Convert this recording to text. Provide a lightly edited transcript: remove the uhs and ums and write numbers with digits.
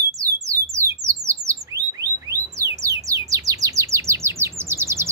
(no speech)